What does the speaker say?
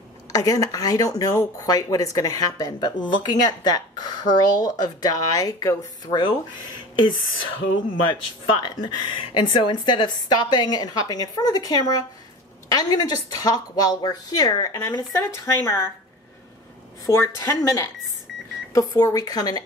Again, I don't know quite what is going to happen, but looking at that curl of dye go through is so much fun. And so instead of stopping and hopping in front of the camera, I'm going to just talk while we're here, and I'm going to set a timer for 10 minutes before we come and